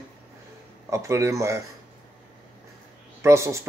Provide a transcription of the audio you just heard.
I'll put in my Brussels